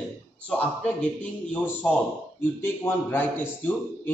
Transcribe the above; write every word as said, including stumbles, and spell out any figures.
So after getting your salt, you take one dry test tube.